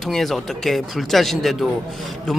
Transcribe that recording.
통해서 어떻게 불자신데도.